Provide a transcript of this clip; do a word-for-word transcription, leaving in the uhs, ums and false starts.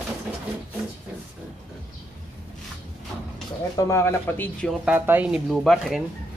So eto mga kalapatids, yung tatay ni Blue Bar Hen.